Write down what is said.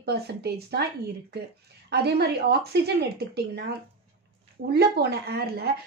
Percentage தான் இருக்குது. அதே மாதிரி ஆக்சிஜன் எடுத்துக்கிட்டிங்கன்னா உள்ளே போன ஏரில்